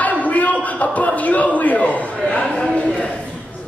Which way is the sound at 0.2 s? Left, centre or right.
Left.